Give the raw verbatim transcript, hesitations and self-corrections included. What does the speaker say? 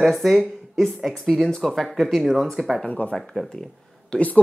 तरह से इस एक्सपीरियंस को अफेक्ट करती है, न्यूरॉन्स के पैटर्न को अफेक्ट करती है। तो इसको।